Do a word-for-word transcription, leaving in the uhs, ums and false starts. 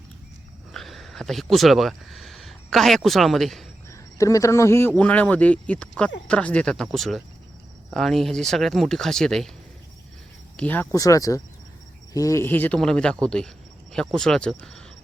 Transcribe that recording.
आता ही कुसळं बघा, काय या कुसळामध्ये. तर मित्रांनो, ही उन्हाळ्यामध्ये इतका त्रास देतात ना कुसळं. आणि ह्याची सगळ्यात मोठी खासियत आहे की ह्या कुसळाचं हे हे जे तुम्हाला मी दाखवतो आहे, ह्या कुसळाचं.